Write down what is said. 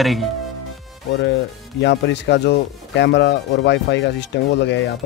करेगी। और यहाँ पर इसका जो कैमरा और वाईफाई का सिस्टम वो लगा है यहाँ पर।